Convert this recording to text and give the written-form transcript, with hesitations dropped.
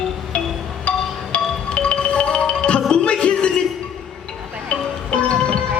ถ้ากูไม่คิดสักนิด